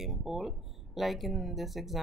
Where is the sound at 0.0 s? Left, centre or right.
Centre.